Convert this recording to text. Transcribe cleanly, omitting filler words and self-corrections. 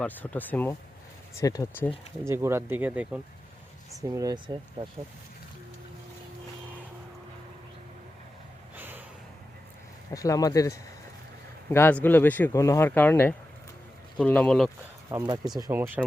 আর ছোটো সিমও সেট হচ্ছে। এই যে গোড়ার দিকে দেখুন সিম রয়েছে দর্শক। আসলে আমাদের গাছগুলো বেশি ঘন হওয়ার কারণে তুলনামূলক আমরা কিছু সমস্যার।